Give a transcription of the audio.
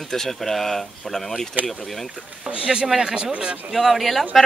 Eso es por la memoria histórica propiamente. Yo soy María Jesús. Yo Gabriela.